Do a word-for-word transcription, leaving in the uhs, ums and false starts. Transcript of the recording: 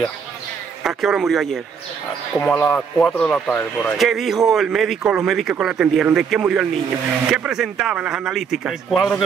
¿A qué hora murió ayer? Como a las cuatro de la tarde, por ahí. ¿Qué dijo el médico, los médicos que lo atendieron? ¿De qué murió el niño? ¿Qué presentaban las analíticas? El cuadro que